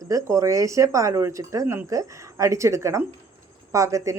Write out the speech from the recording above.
ഇത് കുറേശ്ശെ പാലൊഴിച്ചിട്ട് നമുക്ക് അടിച്ചെടുക്കണം പാകത്തിന്.